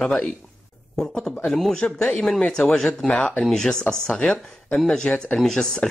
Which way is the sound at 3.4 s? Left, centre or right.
Centre.